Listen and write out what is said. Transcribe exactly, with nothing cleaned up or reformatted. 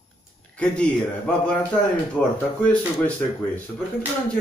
Che dire, Babbo Natale mi porta questo, questo e questo, perché più non ti